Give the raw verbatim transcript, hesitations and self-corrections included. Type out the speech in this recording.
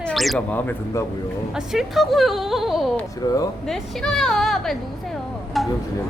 제가 마음에 든다고요. 아, 싫다고요. 싫어요? 네, 싫어요. 빨리 놓으세요. 이영준이.